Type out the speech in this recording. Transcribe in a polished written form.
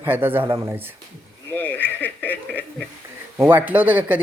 फायदा झाला म्हणायचं. मग. मग वाटलं होतं का कधी?